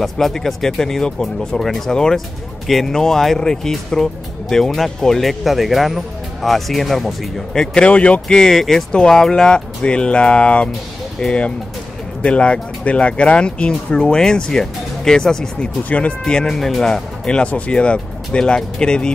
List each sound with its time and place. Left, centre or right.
0.0 s speech: centre
7.5 s speech: centre
8.3 s speech: centre
15.9 s speech: left
16.3 s speech: centre
17.4 s speech: left